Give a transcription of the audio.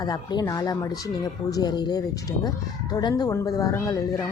அதை அப்படியே நாலாக மடித்து நீங்கள் பூஜை அறையிலே வச்சுடுங்க. தொடர்ந்து 9 வாரங்கள் எழுதுகிறவங்க.